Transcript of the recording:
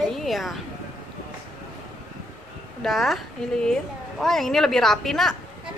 Iya. Udah, Ilin. Wah, yang ini lebih rapi, Nak.